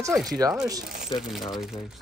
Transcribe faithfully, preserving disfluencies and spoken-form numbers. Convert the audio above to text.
It's only two dollars. Seven dollars actually.